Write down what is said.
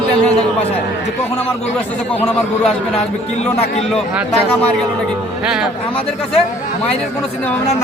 Tension থাকবে বাসায় যে কখন আমার গরু আসতেছে, কখন আমার গরু আসবে না আসবে, কিনলো না কিনলো, টাকা মার গেল নাকি। আমাদের কাছে মাইরের কোনো চিন্তা ভাবনা।